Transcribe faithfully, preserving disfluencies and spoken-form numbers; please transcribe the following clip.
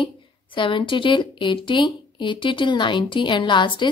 seventy till eighty, eighty till ninety and last is.